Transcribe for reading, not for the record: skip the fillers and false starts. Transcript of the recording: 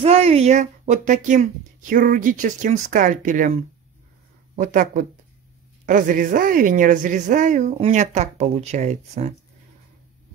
Я вот таким хирургическим скальпелем. Вот так вот разрезаю и не разрезаю. У меня так получается.